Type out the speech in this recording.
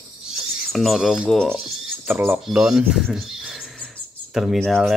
Ponorogo terlockdown terminalnya.